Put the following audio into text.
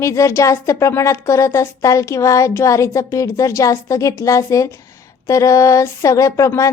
तुम्ही जर जास्त प्रमाणात करत असाल किंवा ज्वारीचं पीठ जर जास्त घेतलं असेल तर सगळे प्रमाण.